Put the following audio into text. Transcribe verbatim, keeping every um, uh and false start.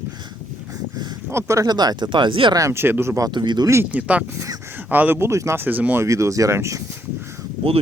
От переглядайте, та, з Яремче є дуже багато відео. Літні, так. Але будуть в нас і зимові відео з Яремче. Будуть.